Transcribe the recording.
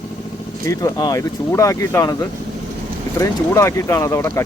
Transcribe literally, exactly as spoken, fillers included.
Heater. ആ, ഇത് ചൂടാക്കിയിട്ടാണിത്, ഇത്രയും ചൂടാക്കിയിട്ടാണ് അത് അവിടെ.